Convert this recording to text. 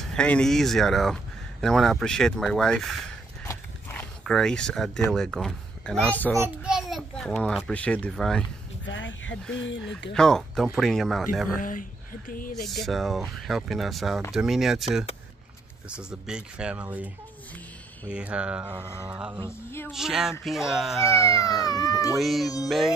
Ain't easy at all. And I want to appreciate my wife, Grace Adelegan. And also, I want to appreciate Divine. Oh, don't put it in your mouth, never. So, helping us out. Dominia too. This is the big family. We have champion. We made.